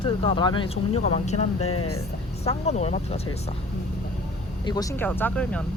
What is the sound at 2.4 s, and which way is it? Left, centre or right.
Speech, left.